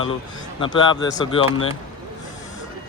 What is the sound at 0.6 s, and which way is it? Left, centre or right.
Speech, centre.